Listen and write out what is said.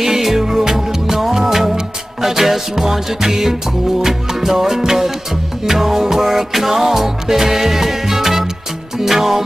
Rude, no. I just want to keep cool, Lord, but no work, no pay, no.